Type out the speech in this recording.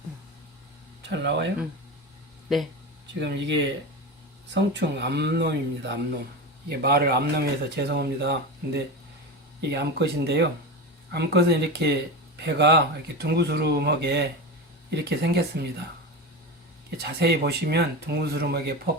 잘 나와요? 네. 지금 이게 성충 암놈입니다. 암놈. 이게 말을 암놈해서 죄송합니다. 근데 이게 암컷인데요. 암컷은 이렇게 배가 이렇게 둥그스름하게 이렇게 생겼습니다. 자세히 보시면 둥그스름하게 퍽.